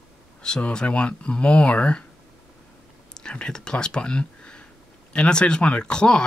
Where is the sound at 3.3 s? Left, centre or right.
Centre.